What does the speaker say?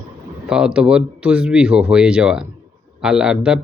ফা অতঃপর তুসবিহ হয়ে যাওয়া, আল আরদা।